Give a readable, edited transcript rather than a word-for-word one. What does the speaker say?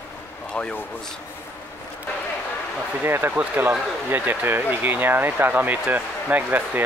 A hajóhoz. Na figyeljetek, ott kell a jegyet igényelni, tehát amit megvettél.